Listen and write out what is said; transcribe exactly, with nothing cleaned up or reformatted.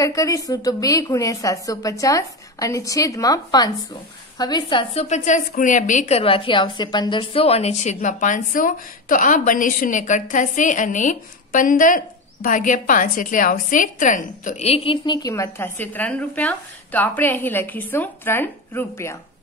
કરીશું તો બે ગુણ્યા સાતસો પચાસ અને છેદમાં પાંચસો. હવે સાતસો પચાસ ગુણ્યા બે કરવાથી આવશે પંદરસો અને છેદમાં પાંચસો. તો આ બંને શૂન્ય કટ થશે અને પંદર ભાગ્યા પાંચ એટલે આવશે ત્રણ. તો એક ઈંટની કિંમત થશે ત્રણ રૂપિયા. તો આપણે અહીં લખીશું ત્રણ રૂપિયા.